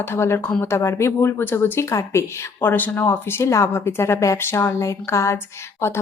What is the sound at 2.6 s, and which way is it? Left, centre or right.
A woman's voice, left.